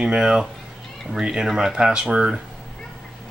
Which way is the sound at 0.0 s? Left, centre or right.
Centre.